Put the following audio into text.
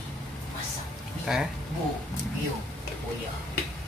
Masa. Teh. Bu, yo, oh ya.